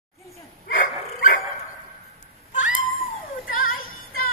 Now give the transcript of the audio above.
Gel, gel.